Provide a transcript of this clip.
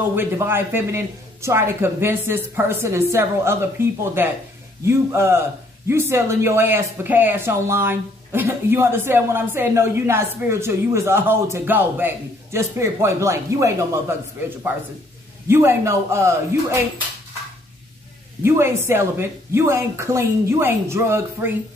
With Divine Feminine, try to convince this person and several other people that you selling your ass for cash online. You understand what I'm saying? No, you're not spiritual. You is a hoe to go, baby. Just period, point blank. You ain't no motherfucking spiritual person. You ain't no, you ain't celibate. You ain't clean. You ain't drug free.